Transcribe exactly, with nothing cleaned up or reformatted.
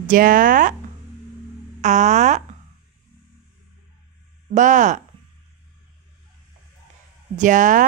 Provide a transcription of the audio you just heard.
Ja, A, Ba. Ja.